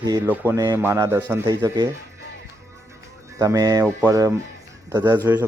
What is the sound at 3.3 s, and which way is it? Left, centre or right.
A man's voice, centre.